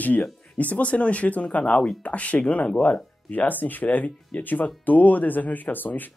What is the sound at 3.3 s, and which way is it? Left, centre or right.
Speech, left.